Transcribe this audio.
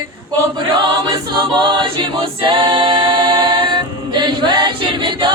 По промислу Божім усе, день вечір вітає.